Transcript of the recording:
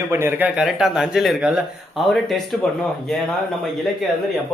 பண்ணியிருக்கேன். கரெக்டாக அந்த அஞ்சலி இருக்கால அவரே டெஸ்ட் பண்ணோம். ஏன்னா நம்ம இலக்கியா வந்து எப்போ